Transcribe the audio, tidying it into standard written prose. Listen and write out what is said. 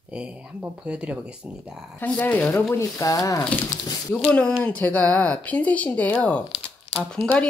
네, 한번 보여드려 보겠습니다. 상자를 열어보니까 요거는 제가 핀셋인데요. 분갈이.